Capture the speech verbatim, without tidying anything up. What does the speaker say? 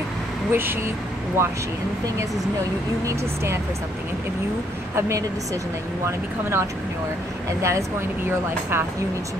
Wishy-washy. And the thing is, is no, you, you need to stand for something. If, if you have made a decision that you want to become an entrepreneur and that is going to be your life path, you need to